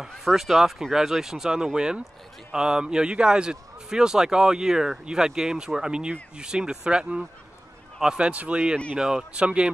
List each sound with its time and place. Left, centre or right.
0.2 s a man's voice: centre
8.3 s speech: right